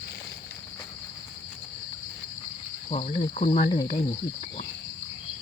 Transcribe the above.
เว้าเลยคนมาเลยได้นี่เห็ดปวก